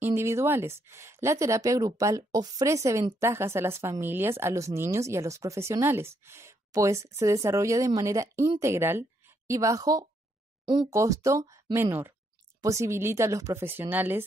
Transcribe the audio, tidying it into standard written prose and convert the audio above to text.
individuales. La terapia grupal ofrece ventajas a las familias, a los niños y a los profesionales, pues se desarrolla de manera integral y bajo un costo menor. Posibilita a los profesionales